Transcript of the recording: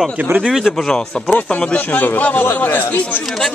Предъявите, пожалуйста, просто медичні довідки. Право отримати.